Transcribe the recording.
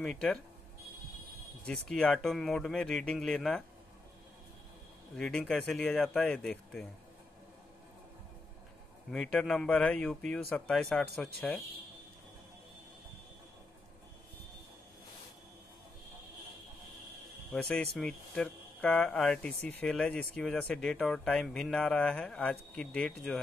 Metre जिसकी auto mode में reading कैसे लिया जाता है ये देखते हैं। मीटर नंबर है UPU 27806। वैसे इस मीटर का RTC fail है, जिसकी वजह से डेट और टाइम भिन्न आ रहा है। आज की डेट जो है।